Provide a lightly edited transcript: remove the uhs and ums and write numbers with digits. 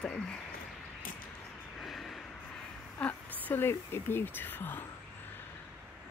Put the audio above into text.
Absolutely beautiful.